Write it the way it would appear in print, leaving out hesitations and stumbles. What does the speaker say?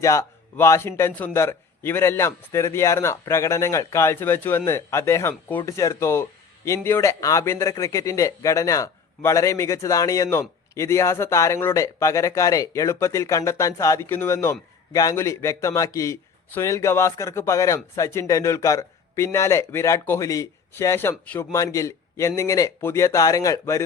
Washington Sundar ഇവരെല്ലാം സ്ഥിരതയാർന്ന പ്രകടനങ്ങൾ കാഴ്ചവെച്ചുവെന്ന് അദ്ദേഹം കൂട്ടിച്ചേർത്തു. ഇന്ത്യയുടെ ആഭ്യന്തര ക്രിക്കറ്റിന്റെ ഘടന വളരെ മികച്ചതാണ് എന്നും ഇതിഹാസ താരങ്ങളുടെ പകരക്കാരെ എളുപ്പത്തിൽ കണ്ടെത്താൻ സാധിക്കുന്നുവെന്നും ഗാംഗുലി വ്യക്തമാക്കി. സുനിൽ ഗവാസ്കർക്ക് പകരം സച്ചിൻ ടെണ്ടുൽക്കർ, പിന്നാലെ വിരാട് കോഹ്ലി, ശേഷം ശുഭ്മാൻ ഗിൽ എന്നിങ്ങനെ പുതിയ താരങ്ങൾ.